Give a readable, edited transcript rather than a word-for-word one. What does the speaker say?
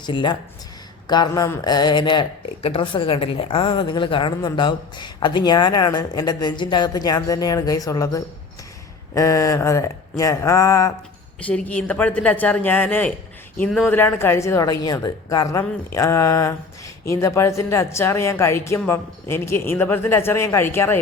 ഇല്ല. കാരണം എന്റെ ഡ്രസ്സൊക്കെ കണ്ടില്ലേ, നിങ്ങൾ കാണുന്നുണ്ടാവും. അത് ഞാനാണ്. എന്റെ നെഞ്ചിന്റെ അകത്ത് ഞാൻ തന്നെയാണ് ഗൈസ് ഉള്ളത്. അതെ, ഞാൻ ശരിക്കും ഈന്തപ്പഴത്തിന്റെ അച്ചാർ ഞാൻ ഇന്ന് മുതലാണ് കഴിച്ചു തുടങ്ങിയത്. കാരണം ഈന്തപ്പഴത്തിന്റെ അച്ചാർ ഞാൻ കഴിക്കുമ്പം എനിക്ക് ഈന്തപ്പഴത്തിന്റെ അച്ചാർ ഞാൻ കഴിക്കാറേ.